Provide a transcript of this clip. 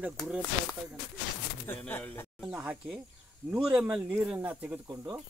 ಗುರ್ರ ಅಂತ ಹೊಡ್ತಾ ಇದ್ದಾನೆ. ಹಾಕಿ 100 ml ನೀರನ್ನು ತೆಗೆದುಕೊಂಡು.